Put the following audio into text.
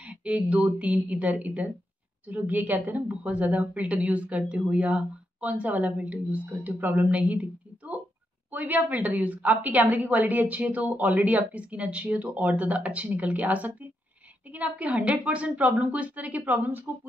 1 2 3 इधर इधर। जो लोग ये कहते हैं ना बहुत ज़्यादा फ़िल्टर यूज़ करते हो या कौन सा वाला फ़िल्टर यूज़ करते हो प्रॉब्लम नहीं दिखती, तो कोई भी आप फ़िल्टर यूज़, आपकी कैमरे की क्वालिटी अच्छी है तो ऑलरेडी आपकी स्किन अच्छी है तो और ज़्यादा अच्छी निकल के आ सकती है। लेकिन आपके 100% प्रॉब्लम को, इस तरह की प्रॉब्लम्स को।